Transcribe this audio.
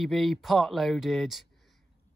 Part loaded.